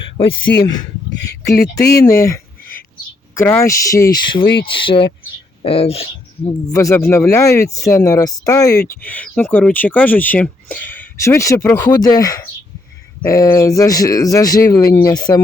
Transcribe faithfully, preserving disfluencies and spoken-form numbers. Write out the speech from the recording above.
Оці клітини краще і швидше е, возобновляються, наростають. Ну, коротше кажучи, швидше проходить е, заж- заживлення.